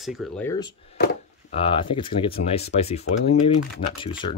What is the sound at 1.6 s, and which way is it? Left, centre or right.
Speech, centre.